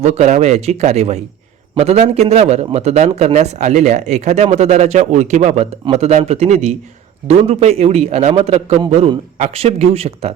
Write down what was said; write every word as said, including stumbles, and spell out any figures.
व करावयाची कार्यवाही. मतदान केंद्रावर मतदान करण्यास आलेल्या एखाद्या मतदाराच्या ओळखीबाबत मतदान प्रतिनिधी दोन रुपये एवढी अनामत रक्कम भरून आक्षेप घेऊ शकतात.